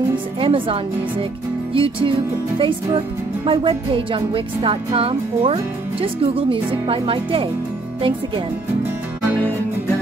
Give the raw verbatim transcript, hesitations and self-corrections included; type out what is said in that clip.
Amazon Music, YouTube, Facebook, my webpage on Wix dot com, or just Google Music by Mike Day. Thanks again.